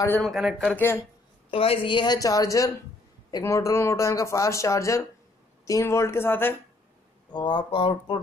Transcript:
Charger में connect करके। तो गाइस ये है चार्जर, एक मोटोरोला मोटो एम का fast charger 3 volt के साथ है। और आपको आउटपुट।